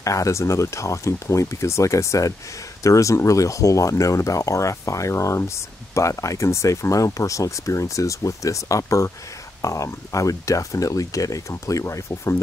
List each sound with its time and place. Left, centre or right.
0.0 s speech: left